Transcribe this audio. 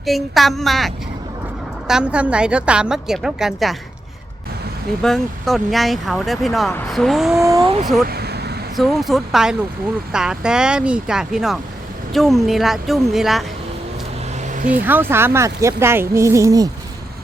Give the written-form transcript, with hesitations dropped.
กิ่งต่ำมาก ต่ำทำไหนเดี๋ยวตามมาเก็บน้ำกันจ้ะ นี่เบิ้งต้นใหญ่เขาเด้อพี่น้อง สูงสุด สูงสุดปลายลูกหูลูกตาแต่นี่จ้ะพี่น้อง จุ่มนี่ละ จุ่มนี่ละ ที่เฮาสามารถเก็บได้นี่นี่นี่